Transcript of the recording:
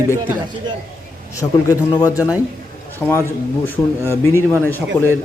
ব্যক্তিরা। সকলকে ধন্যবাদ জানাই। সমাজ বিনির্মাণে সকলের।